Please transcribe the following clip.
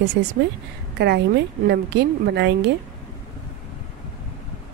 से इसमें कढ़ाई में नमकीन बनाएंगे।